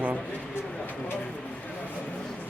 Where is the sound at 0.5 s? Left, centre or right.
Left.